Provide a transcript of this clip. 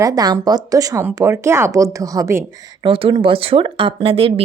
দাম্পত্য সম্পর্কে আবদ্ধ হবেন। নতুন বছর আপনাদের।